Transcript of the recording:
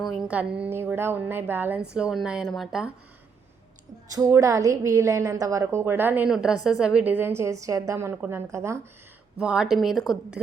ఇంకా అన్నీ కూడా ఉన్నాయి, బ్యాలెన్స్లో ఉన్నాయన్నమాట. చూడాలి వీలైనంత వరకు కూడా నేను డ్రెస్సెస్ అవి డిజైన్ చేసి చేద్దాం అనుకున్నాను కదా, వాటి మీద కొద్దిగా.